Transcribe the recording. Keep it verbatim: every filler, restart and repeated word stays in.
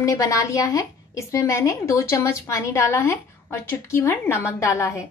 हमने बना लिया है। इसमें मैंने दो चम्मच पानी डाला है और चुटकी भर नमक डाला है।